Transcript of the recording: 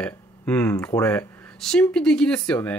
うん、これ。神秘的ですよね。